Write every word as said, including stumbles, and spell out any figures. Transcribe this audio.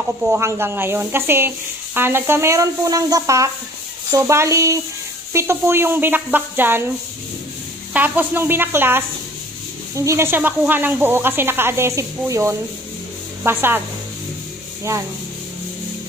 Ko po hanggang ngayon. Kasi uh, nagkameron po ng gapak. So, bali, pito po yung binakbak dyan. Tapos, nung binaklas, hindi na siya makuha ng buo kasi naka-adhesive po yun. Basag. Yan.